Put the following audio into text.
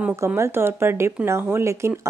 मुकम्मल तौर पर डिप ना हो, लेकिन।